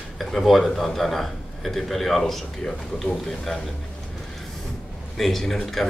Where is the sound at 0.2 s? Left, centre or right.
Centre.